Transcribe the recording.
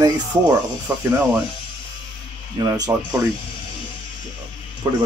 84. I thought, fucking hell, like, you know, it's like probably pretty much.